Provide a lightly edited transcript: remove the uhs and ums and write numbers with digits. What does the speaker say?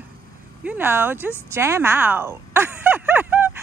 You know, just jam out.